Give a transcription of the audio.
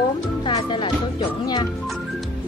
4 chúng ta sẽ là số chuẩn nha.